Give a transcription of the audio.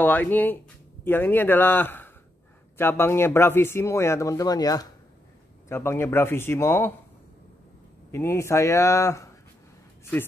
Wah, ini yang ini adalah cabangnya Bravissimo ya teman-teman ya. Cabangnya Bravissimo. Ini saya.